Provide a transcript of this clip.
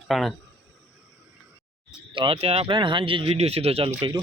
કાણા. તો અત્યારે આપણે ને સાંજે જ વિડીયો સીધો ચાલુ કર્યો.